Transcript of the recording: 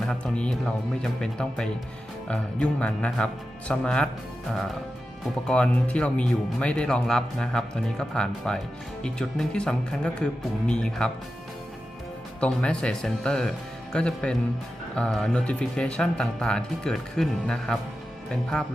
นะครับ ตรงนี้เราไม่จำเป็นต้องไป ยุ่งมันนะครับ Smart อุปกรณ์ที่เรามีอยู่ไม่ได้รองรับนะครับ ตัวนี้ก็ผ่านไป อีกจุดหนึ่งที่สำคัญก็คือปุ่ม Me ครับ ตรง Message Center ก็จะเป็นnotification ต่างๆ ที่เกิดขึ้นนะครับ เป็นภาพ